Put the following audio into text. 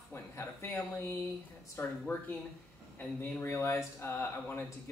Went and had a family, started working, and then realized I wanted to get